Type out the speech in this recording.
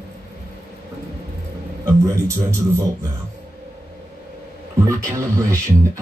I'm ready to enter the vault now. Recalibration.